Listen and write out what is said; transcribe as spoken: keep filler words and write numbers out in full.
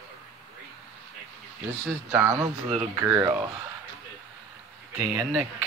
This is Donald's little girl, Danica.